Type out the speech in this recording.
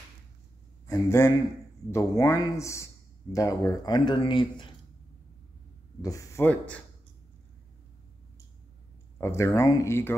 And then the ones that were underneath the foot of their own ego.